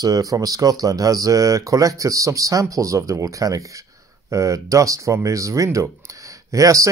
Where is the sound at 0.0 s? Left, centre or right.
Right.